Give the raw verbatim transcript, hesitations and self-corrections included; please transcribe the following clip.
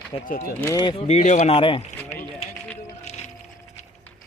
अच्छा अच्छा। ये वीडियो बना रहे हैं।